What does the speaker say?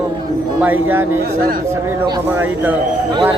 भाईजान, हे सगळे लोक बघा इथं.